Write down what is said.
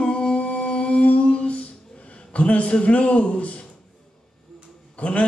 Con ese blues, con